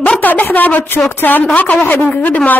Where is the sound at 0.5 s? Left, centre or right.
Left.